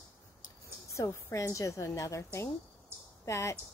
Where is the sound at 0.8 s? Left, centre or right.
Left.